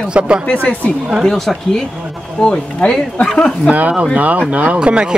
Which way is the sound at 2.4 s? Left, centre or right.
Centre.